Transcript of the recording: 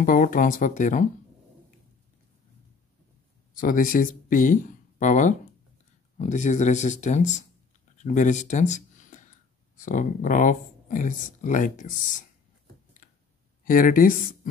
Power transfer theorem. So this is P, power, this is resistance, it should be resistance. So graph is like this. Here it is.